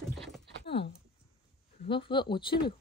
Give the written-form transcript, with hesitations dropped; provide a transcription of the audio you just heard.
うん。ふわふわ落ちるよ。